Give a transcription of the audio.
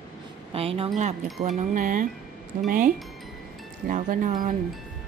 ไปน้องหลับอย่ากวนน้องนะ รู้ไหม เราก็นอน